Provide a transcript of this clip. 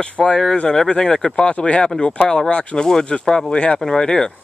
Fires and everything that could possibly happen to a pile of rocks in the woods has probably happened right here.